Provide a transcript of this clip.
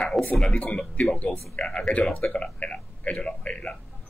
好闊啊！啲公路啲路都好闊㗎嚇，繼續落得㗎啦，係啦，繼續落係啦。